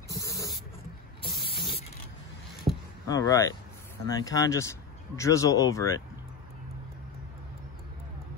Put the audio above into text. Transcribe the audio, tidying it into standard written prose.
All right, and then kind of just drizzle over it.